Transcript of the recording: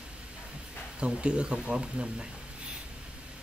Thông chữ không có bậc 5 này.